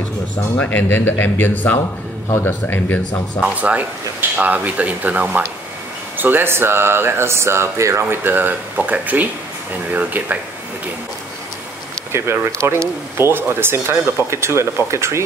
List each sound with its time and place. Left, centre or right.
0.6 s speech: left
3.3 s speech: centre; by 8.0 s right
8.0 s speech: right
13.2 s speech: right